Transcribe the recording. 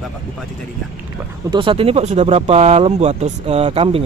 Bapak Bupati tadinya. Untuk saat ini Pak sudah berapa lembu atau kambing?